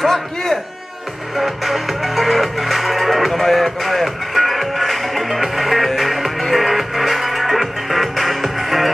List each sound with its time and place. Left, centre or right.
0.0 s speech: centre
1.3 s music: centre